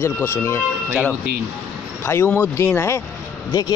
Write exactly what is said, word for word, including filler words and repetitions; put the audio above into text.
को सुनिए। चलो, फहीमुद्दीन। फहीमुद्दीन है। देखिए।